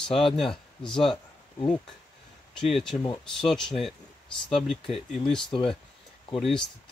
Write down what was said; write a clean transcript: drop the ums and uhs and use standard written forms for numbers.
Sadnja za luk, čije ćemo sočne stabljike i listove koristiti.